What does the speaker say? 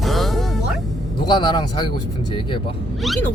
뭘? 누가 나랑 사귀고 싶은지 얘기해봐. 여기는.